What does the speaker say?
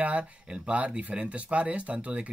El par, diferentes pares, tanto de